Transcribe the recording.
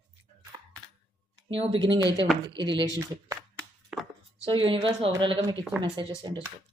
New beginning అయితే ఉంది ఈ relationship. So universe ఓవరాల్గా మీకు ఇచ్చే మెసేజెస్ ఏంటో చూద్దాం.